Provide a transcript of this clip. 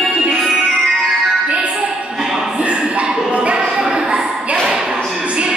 駅です。停車駅は西谷、北中川、八幡、